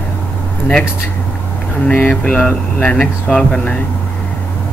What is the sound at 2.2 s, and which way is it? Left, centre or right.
Speech, centre.